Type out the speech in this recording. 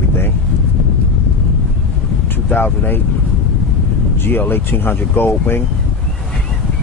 Everything. 2008 GL 1800 Goldwing.